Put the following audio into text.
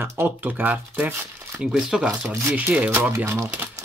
8 carte. In questo caso a 10 euro abbiamo